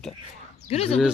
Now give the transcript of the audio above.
Gryzą.